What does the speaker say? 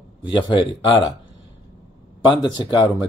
διαφέρει. Άρα, πάντα τσεκάρουμε.